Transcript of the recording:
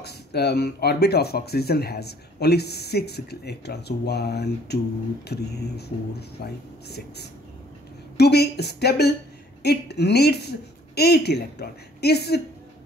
orbit of oxygen has only 6 electrons, 1 2 3 4 5 6. To be stable it needs 8 electron. इस